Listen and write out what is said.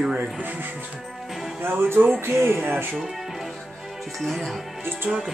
Ring. Now it's okay, Haschel. Just let out. Just talk.